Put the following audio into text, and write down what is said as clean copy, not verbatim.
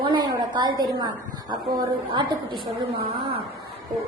ஓநாயோட கால் தெரியுமா? அப்போ ஒரு ஆட்டுக்குட்டி சொல்லுமா.